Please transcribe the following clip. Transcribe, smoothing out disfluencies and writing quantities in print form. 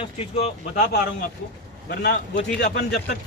उस चीज़ को बता पा रहा हूँ आपको, वरना वो चीज़ अपन जब तक।